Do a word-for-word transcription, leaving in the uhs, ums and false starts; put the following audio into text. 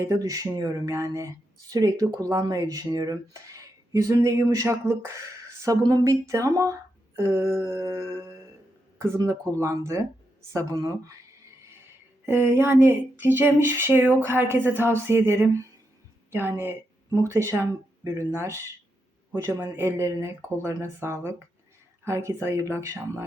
Da düşünüyorum yani. Sürekli kullanmayı düşünüyorum. Yüzümde yumuşaklık, sabunum bitti ama e, kızım da kullandı sabunu. E, yani diyeceğim hiçbir şey yok. Herkese tavsiye ederim. Yani muhteşem ürünler. Hocamın ellerine, kollarına sağlık. Herkese hayırlı akşamlar.